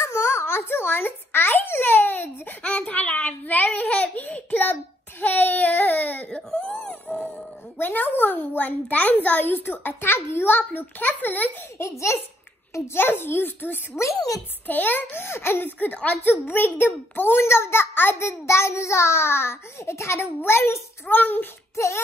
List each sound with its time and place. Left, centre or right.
0.0 s a child's voice: left
2.6 s a child's voice: left
6.2 s whimper: left
7.7 s a child's voice: left
11.8 s a child's voice: left
12.9 s a child's voice: left
14.0 s a child's voice: left
14.7 s a child's voice: left
15.2 s a child's voice: left
17.4 s a child's voice: left
18.2 s a child's voice: left
21.1 s a child's voice: left
21.7 s a sound: left